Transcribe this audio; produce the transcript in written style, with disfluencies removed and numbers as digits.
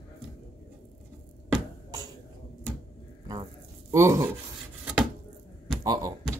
Nerf. Ooh. Uh-oh.